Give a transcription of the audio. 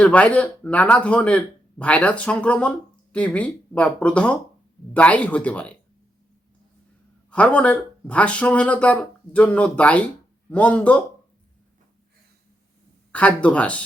এর বাইরে নানা ধরনের ভাইরাস সংক্রমণ, টিবি বা প্রদাহ দায়ী হতে পারে। হরমোনের ভারসাম্যহীনতার জন্য দায়ী মন্দ খাদ্যাভ্যাস।